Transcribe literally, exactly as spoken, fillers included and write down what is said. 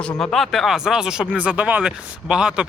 Надати. А, зразу, щоб не задавали багато.